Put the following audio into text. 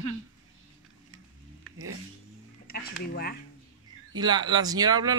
Yeah. K'ach bi waaj. ¿Y la señora habla